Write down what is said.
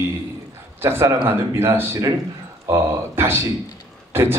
짝사랑하는 미나 씨를 다시 되찾.